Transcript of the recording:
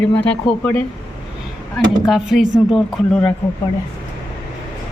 રાખવો પડે અને કાં ફ્રીજનું ડોર ખુલ્લું રાખવું પડે.